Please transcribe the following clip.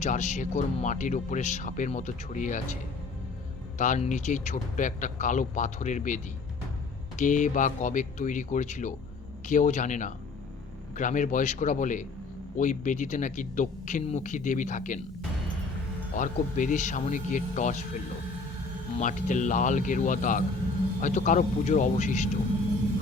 যার শেকড় মাটির উপরে সাপের মতো ছড়িয়ে আছে। তার নিচেই ছোট্ট একটা কালো পাথরের বেদি। কে বা কবে তৈরি করেছিল কেউ জানে না। গ্রামের বয়স্করা বলে ওই বেদিতে নাকি দক্ষিণমুখী দেবী থাকেন। অর্ক বেদির সামনে গিয়ে টর্চ ফেলল। মাটিতে লাল গেরুয়া দাগ, হয়তো কারো পুজোর অবশিষ্ট।